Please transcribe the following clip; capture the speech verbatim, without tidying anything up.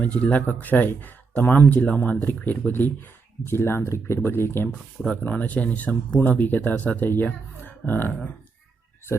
જિલ્લા કક્ષાએ તમામ જિલ્લાઓમાં આંતરિક ફેરબદલી, જિલ્લા આંતરિક ફેરબદલી કેમ્પ પૂરા કરવાના છે. એની સંપૂર્ણ વિગત આ સાથે અહીંયા.